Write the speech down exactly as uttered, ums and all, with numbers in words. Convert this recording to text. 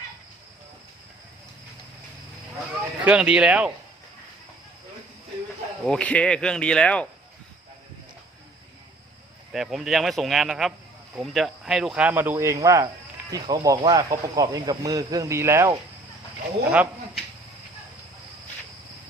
เครื่องดีแล้ว โอเค เครื่องดีแล้ว แต่ผมจะยังไม่ส่งงานนะครับ ผมจะให้ลูกค้ามาดูเองว่าที่เขาบอกว่าเขาประกอบเองกับมือเครื่องดีแล้วนะครับ